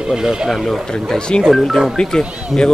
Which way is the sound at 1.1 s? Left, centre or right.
Left.